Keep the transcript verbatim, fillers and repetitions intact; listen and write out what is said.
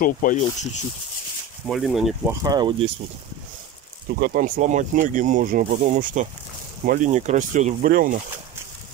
Шел, поел чуть-чуть. Малина неплохая вот здесь вот. Только там сломать ноги можно, потому что малинник растет в бревнах.